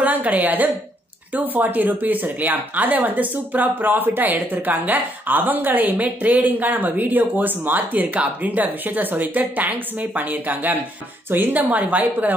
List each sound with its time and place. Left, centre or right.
0.0 s a woman's voice: right